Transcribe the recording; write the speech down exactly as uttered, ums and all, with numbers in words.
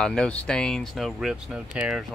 Uh, no stains, no rips, no tears.